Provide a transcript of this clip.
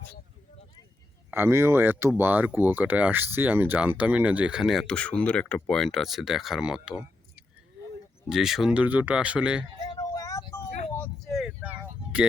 আমিও এতবার কুয়াকাটায় আসছি, আমি জানতামই না যে এখানে এত সুন্দর একটা পয়েন্ট আছে দেখার মতো। যে সৌন্দর্যটা আসলে।